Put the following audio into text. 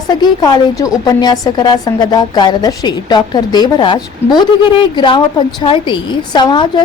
ಖಾಸಗಿ ಕಾಲೇಜು ಉಪನ್ಯಾಸಕರ ಸಂಘದ ಕಾರ್ಯದರ್ಶಿ ಡಾಕ್ಟರ್ ದೇವರಾಜ್, ಬೂದಿಗೆರೆ ಗ್ರಾಮ ಪಂಚಾಯಿತಿ ಸಮಾಜ.